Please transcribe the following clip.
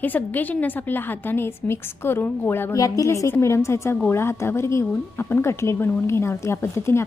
हे सगळे जिन्नस आपल्याला हातानेच मिक्स करून गोळा बनवून यातीलच एक मिडियम साईजचा गोळा हातावर घेऊन आपण कटलेट बनवून घेणार आहोत. या पद्धतीने.